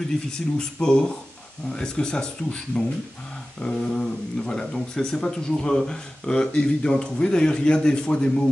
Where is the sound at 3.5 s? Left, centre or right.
Centre.